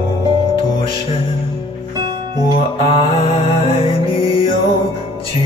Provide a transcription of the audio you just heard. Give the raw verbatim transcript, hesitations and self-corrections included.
多深，我爱你有几。